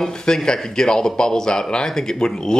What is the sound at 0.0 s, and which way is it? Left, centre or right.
Speech, centre.